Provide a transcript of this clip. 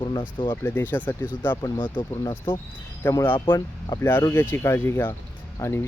असतो, आपल्या देशासाठी सुद्धा आपण महत्त्वपूर्ण असतो. त्यामुळे आपण आपल्या आरोग्याची काळजी घ्या आणि.